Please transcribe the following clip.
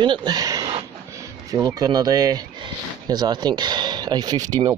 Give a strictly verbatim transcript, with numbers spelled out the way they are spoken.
Unit. If you look under there, there's I think a fifty mil.